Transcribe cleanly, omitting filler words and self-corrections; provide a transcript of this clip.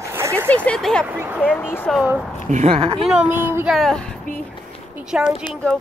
I guess they said they have free candy, so you know me, we got to be challenging, go.